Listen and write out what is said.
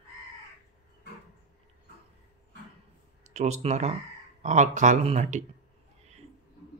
చూస్తున్నారా ఆ కాలం నాటి.